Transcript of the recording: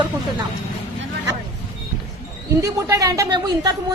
కోరుకుంటున్నాం. ఇంటి ముట్టడి అంటే మేము ఇంతకు.